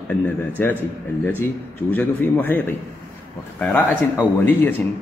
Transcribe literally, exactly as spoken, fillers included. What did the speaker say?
النباتات التي توجد في محيطي. وكقراءة أولية.